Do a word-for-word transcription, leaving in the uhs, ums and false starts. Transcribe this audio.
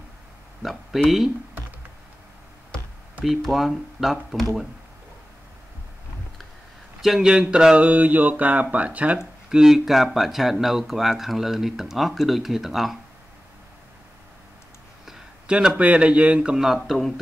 ដប់ពីរ ពីរពាន់ដប់ប្រាំបួន។ ចឹងយើងត្រូវយកកាលបរិច្ឆេទ គឺកាលបរិច្ឆេទនៅក្បាលខាងលើនេះទាំងអស់ គឺដូចគ្នាទាំងអស់។ ចឹងនៅពេលដែលយើងកំណត់ទ្រង់។